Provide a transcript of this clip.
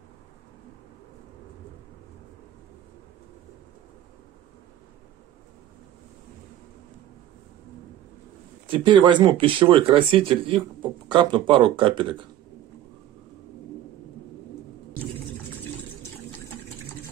Теперь возьму пищевой краситель и капну пару капелек.